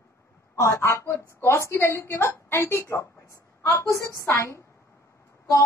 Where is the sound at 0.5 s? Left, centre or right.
Left.